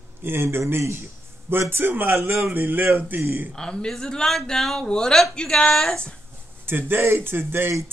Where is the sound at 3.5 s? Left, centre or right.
Centre.